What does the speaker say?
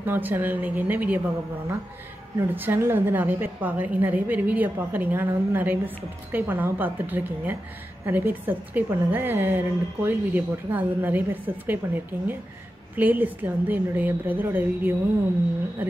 நான் சேனல் இன்றைக்கி என்ன வீடியோ பார்க்க போகிறோன்னா, என்னோடய சேனலில் வந்து நிறைய பேர் பார்க்குறீங்க, நிறைய பேர் வீடியோ பார்க்குறீங்க. ஆனால் வந்து நிறைய பேர் சப்ஸ்கிரைப் பண்ணாமல் பார்த்துட்ருக்கீங்க. நிறைய பேர் சப்ஸ்கிரைப் பண்ணுங்கள். 2 கோயில் வீடியோ போட்டிருக்கேன், அது நிறைய பேர் சப்ஸ்கிரைப் பண்ணியிருக்கீங்க. ப்ளேலிஸ்ட்டில் வந்து என்னுடைய பிரதரோட வீடியோவும்.